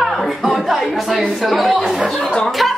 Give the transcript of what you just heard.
Oh, I thought you were saying.